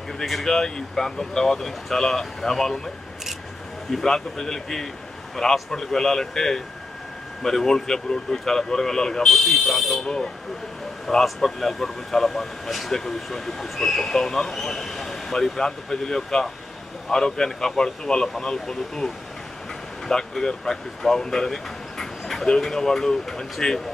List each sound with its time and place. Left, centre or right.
0.2 s speech: centre
3.9 s speech: centre
9.5 s speech: centre
10.0 s speech: centre
20.1 s speech: centre